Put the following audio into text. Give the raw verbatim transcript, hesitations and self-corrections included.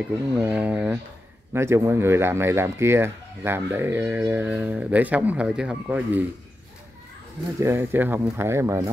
Cũng nói chung là người làm này làm kia, làm để để sống thôi chứ không có gì, chứ, chứ không phải mà nó.